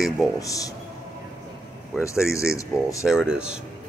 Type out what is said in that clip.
Balls. Where's Teddy Zane's balls? Here it is.